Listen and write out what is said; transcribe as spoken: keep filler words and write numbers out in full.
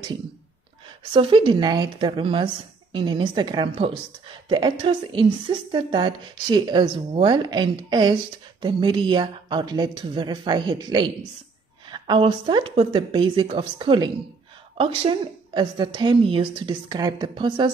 Sophie denied the rumors in an Instagram post. The actress insisted that she is well and urged the media outlet to verify her claims. I will start with the basic of schooling. Auction is the term used to describe the process.